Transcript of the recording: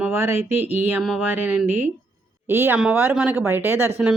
అమ్మవారు అయితే ఈ అమ్మవారేనండి. ఈ అమ్మవారు మనకు బయటే దర్శనం.